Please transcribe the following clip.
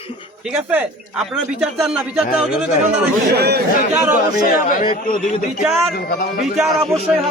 ঠিক আছে, আপনারা বিচার চান না? বিচার চাওয়ার জন্য তো এখানে দাঁড়াইছেন। বিচার অবশ্যই হবে, বিচার অবশ্যই হবে।